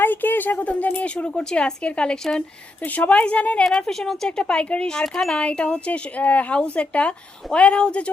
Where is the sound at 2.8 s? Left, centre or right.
Left.